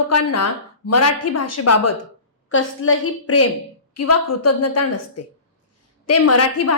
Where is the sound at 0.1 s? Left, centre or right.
Left.